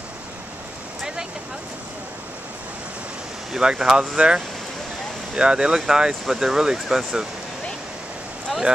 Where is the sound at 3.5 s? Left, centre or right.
Centre.